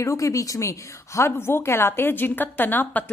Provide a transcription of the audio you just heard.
पेड़ों के बीच में। हर्ब वो कहलाते हैं जिनका तना पतला।